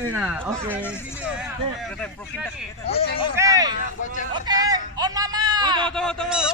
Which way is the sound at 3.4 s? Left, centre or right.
Centre.